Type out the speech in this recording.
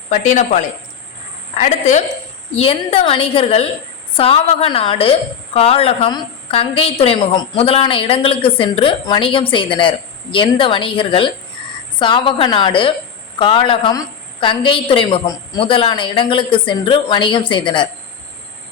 பட்டினப்பாலை. அடுத்து, எந்த வணிகர்கள் சாவக நாடு, காழகம், கங்கை துறைமுகம் முதலான இடங்களுக்கு சென்று வணிகம் செய்தனர்? எந்த வணிகர்கள் சாவக நாடு, காழகம், கங்கை துறைமுகம் முதலான இடங்களுக்கு சென்று வணிகம் செய்தனர்?